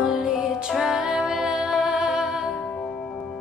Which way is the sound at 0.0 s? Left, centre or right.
Centre.